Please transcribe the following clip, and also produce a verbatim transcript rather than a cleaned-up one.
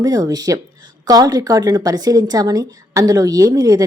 తొమ్మిదవ విషయం, కాల్ రికార్డులను పరిశీలించామని, అందులో ఏమీ లేదని.